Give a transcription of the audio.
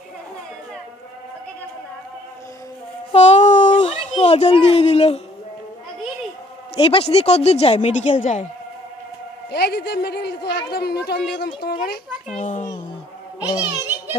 ও আজাল দিয়ে দিল। এই পাশে দিয়ে কতদূর যায় মেডিকেল যায়? এই দিতে মেডিকেল তো একদম নিউটন দিয়ে তোমার বাড়ি। ও।